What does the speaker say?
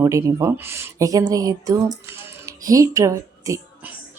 ನೋಡಿ ನೀವು, ಏಕೆಂದರೆ ಇದು ಹೀಟ್ ಪ್ರವೃತ್ತಿ.